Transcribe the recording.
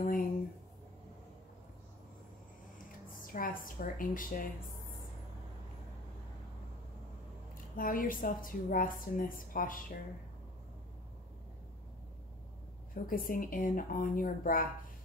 Feeling stressed or anxious, allow yourself to rest in this posture, focusing in on your breath.